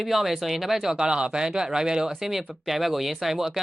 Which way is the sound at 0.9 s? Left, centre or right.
Right.